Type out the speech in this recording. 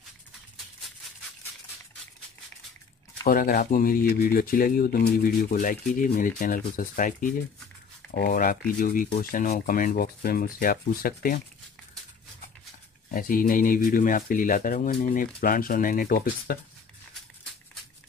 और अगर आपको मेरी ये वीडियो अच्छी लगी हो तो मेरी वीडियो को लाइक कीजिए, मेरे चैनल को सब्सक्राइब कीजिए और आपकी जो भी क्वेश्चन हो कमेंट बॉक्स में मुझसे आप पूछ सकते हैं। ऐसी ही नई नई वीडियो मैं आपके लिए लाता रहूँगा, नए नए प्लांट्स और नए नए टॉपिक्स पर।